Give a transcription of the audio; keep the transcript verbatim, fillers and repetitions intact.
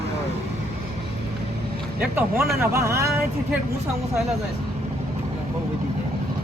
એક તો હોનાના ભાવ અહીંથી ઠેઠ ઊંચા ઊંચા હેલા જાય છે. બહુ વધી જાય.